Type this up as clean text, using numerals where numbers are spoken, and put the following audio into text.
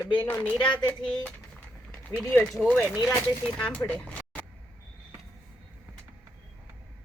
બેનો નિરાતેથી વિડીયો જોવે, નિરાતેથી સાંભળે.